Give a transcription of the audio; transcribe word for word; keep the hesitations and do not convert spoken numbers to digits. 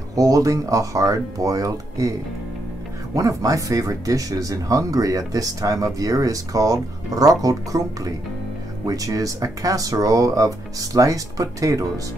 Holding a hard-boiled egg. One of my favorite dishes in Hungary at this time of year is called rakott krumpli, which is a casserole of sliced potatoes.